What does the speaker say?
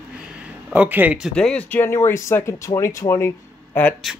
Okay, today is January 2nd, 2020 at